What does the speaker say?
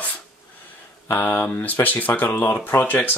Especially if I got a lot of projects.